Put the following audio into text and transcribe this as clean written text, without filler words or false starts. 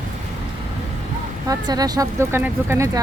বাচ্চারা সব দোকানে দোকানে।